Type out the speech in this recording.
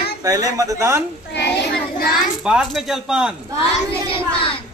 पहले मतदान, बाद में जलपान।